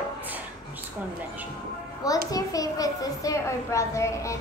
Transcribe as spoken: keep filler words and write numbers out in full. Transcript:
Just gonna let you know. What's your favorite sister or brother and